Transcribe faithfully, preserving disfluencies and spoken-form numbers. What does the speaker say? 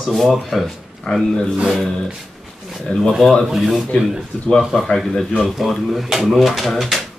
واضحة عن الوظائف اللي ممكن تتوفر حق الأجيال القادمة ونوعها.